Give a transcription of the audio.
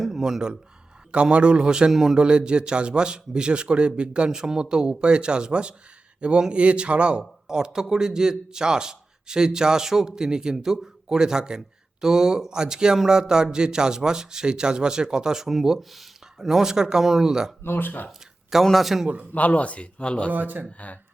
মণ্ডল। কামারুল হোসেন মণ্ডলের যে চাষবাস, বিশেষ করে বিজ্ঞানসম্মত উপায়ে চাষবাস এবং এছাড়াও অর্থকরী যে চাষ, সেই চাষও তিনি কিন্তু করে থাকেন। তো আজকে আমরা তার যে চাষবাস, সেই চাষবাসের কথা শুনবো। নমস্কার কামারুল দা। নমস্কার। কেমন আছেন বলুন? ভালো আছি, ভালো আছি। ভালো আছেন? হ্যাঁ।